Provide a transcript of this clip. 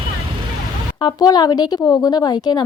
അപ്പോൾ അവിടേക്ക് പോകുന്ന വഴിക്ക്.